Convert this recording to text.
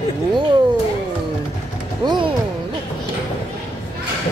Whoa! Oh, look.